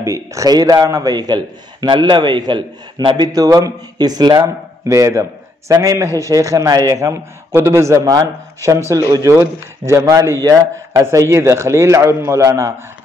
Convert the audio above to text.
ஹைரானவைகள், நல்லவைகள், நபித்துவம், இஸ்லாம், வேதம். சங்கைமிகு ஷேഖநாயகம் குதுபு ஜமான் ஷம்சுல் உஜூத் ஜமாலியா அசையீத் ஹலீல் அவுன் மௌலானா.